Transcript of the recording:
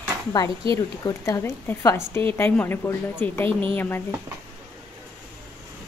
বাড়ি গিয়ে রুটি করতে হবে, তাই ফার্স্টে এটাই মনে পড়লো যে এটাই নেই আমাদের।